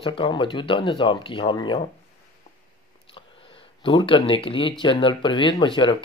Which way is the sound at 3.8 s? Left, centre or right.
Left.